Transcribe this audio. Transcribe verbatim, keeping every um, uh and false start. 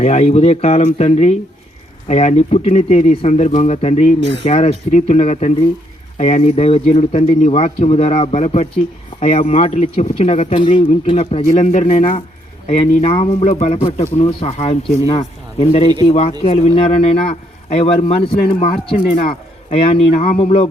అయా ఈ ఉదయకాలం తండ్రి, అయా నీ పుట్టిన తేదీ సందర్భంగా తండ్రి మేము క్యారస్ తిరుగుతుండగా తండ్రి, అయా నీ దైవజనుడు తండ్రి నీ వాక్యము ద్వారా బలపరిచి అయా మాటలు చెప్పుచుండగా తండ్రి వింటున్న ప్రజలందరినైనా అయా నీ నామంలో బలపట్టకును సహాయం చేయండి. ఎందరైతే ఈ వాక్యాలు విన్నారనైనా అయా వారి మనసులను మార్చండి అయినా అయా నీ నామంలో.